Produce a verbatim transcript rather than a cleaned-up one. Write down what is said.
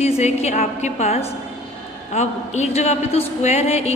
चीज़ है कि आपके पास अब एक जगह पे तो स्क्वायर है, एक।